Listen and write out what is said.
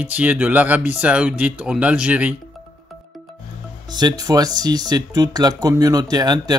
Héritier de l'Arabie Saoudite en Algérie. Cette fois-ci, c'est toute la communauté.